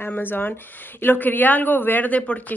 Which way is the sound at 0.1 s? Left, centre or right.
Left.